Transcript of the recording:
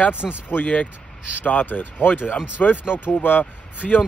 Herzensprojekt startet heute am 12. Oktober,